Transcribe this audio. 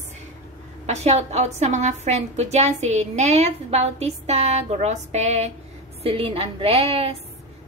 Pa-shout out sa mga friend ko dyan, si Neth Bautista Gorospe, Celine Andres,